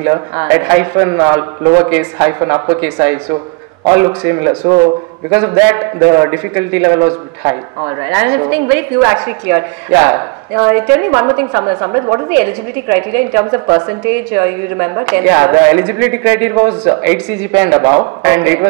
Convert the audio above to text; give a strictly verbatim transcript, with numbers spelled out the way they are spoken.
Ah. At hyphen uh, lowercase hyphen uppercase I. So all look similar. So because of that, the difficulty level was a bit high. All right, and I think very few actually cleared. Yeah. Uh, tell me one more thing, Samrat. Samrat, what is the eligibility criteria in terms of percentage? Uh, you remember? ten? Yeah, the eligibility criteria was eight C G P A and above, and it was.